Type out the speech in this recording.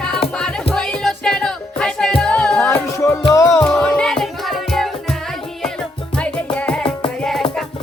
আমার হইল 13, হায় 13। হাই 16। মনের ঘর কেউ নাহি এলো, হায়রে একা একা।